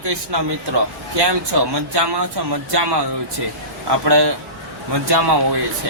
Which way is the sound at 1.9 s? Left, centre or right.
Right.